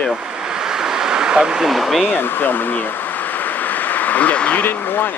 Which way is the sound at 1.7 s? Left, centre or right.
Centre.